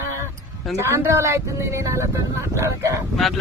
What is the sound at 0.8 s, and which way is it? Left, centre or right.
Speech, right.